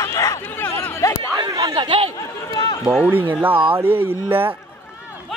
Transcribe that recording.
Bowling எல்லாம் ஆளே இல்லை.